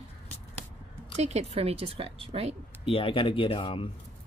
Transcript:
Ticket for me to scratch, right? Yeah, I gotta get.